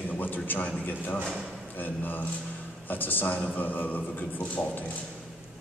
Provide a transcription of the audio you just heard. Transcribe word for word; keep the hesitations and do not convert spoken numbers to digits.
Of what they're trying to get done. And uh, that's a sign of a, of a good football team.